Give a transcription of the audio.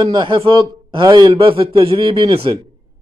حفظ، هاي البث التجريبي نزل.